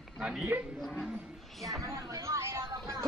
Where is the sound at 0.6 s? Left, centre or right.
Centre.